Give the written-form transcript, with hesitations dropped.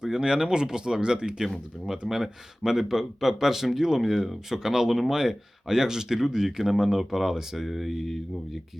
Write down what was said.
Я не можу просто так взяти і кинути. Понімаєте? Мене першим ділом є, все, каналу немає. А як же ж ті люди, які на мене опиралися, і, ну, які